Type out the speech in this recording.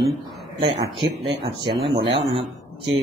ได้อัดคลิปได้อัดเสียงไว้หมดแล้วนะครับที่